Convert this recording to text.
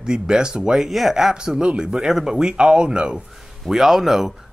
The best way? Yeah, absolutely. But everybody, we all know.